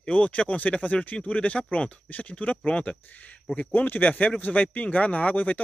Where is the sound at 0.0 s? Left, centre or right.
Left.